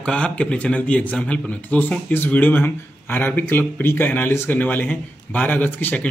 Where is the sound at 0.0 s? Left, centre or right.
Centre.